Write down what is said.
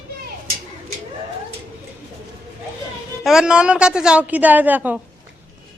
এবার ননর কাছে যাও, কি দেয় দেখো।